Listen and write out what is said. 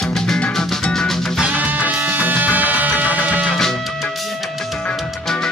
Yes.